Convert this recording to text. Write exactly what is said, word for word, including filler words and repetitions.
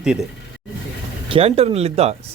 ಇದೆ. ಕ್ಯಾಂಟರ್ನಲ್ಲಿದ್ದ.